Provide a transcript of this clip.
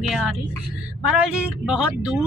आ रही। बहरहाल जी बहुत दूर।